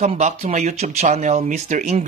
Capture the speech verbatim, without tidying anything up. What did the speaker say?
Welcome back to my YouTube channel, Mister English.